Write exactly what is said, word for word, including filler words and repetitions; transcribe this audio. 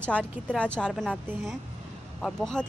अचार की तरह अचार बनाते हैं और बहुत।